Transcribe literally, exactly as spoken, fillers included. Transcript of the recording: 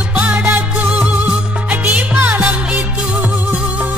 Padaku di malam itu.